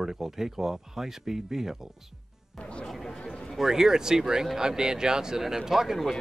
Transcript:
Vertical takeoff high-speed vehicles. We're here at Sebring. I'm Dan Johnson, and I'm talking with